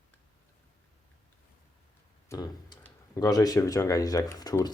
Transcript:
Gorzej się wyciąga niż jak w czwórce.